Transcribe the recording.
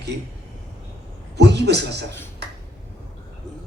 பொய் பேசுகிறேன் சார்.